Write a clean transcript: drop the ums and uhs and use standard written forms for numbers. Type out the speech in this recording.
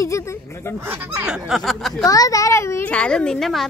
നിന്നെ.